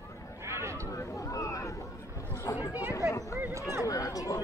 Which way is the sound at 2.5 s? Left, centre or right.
Right.